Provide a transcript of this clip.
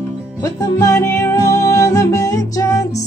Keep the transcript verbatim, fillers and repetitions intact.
With the mighty roar of the big giant.